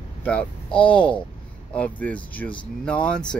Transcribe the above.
About all of this just nonsense.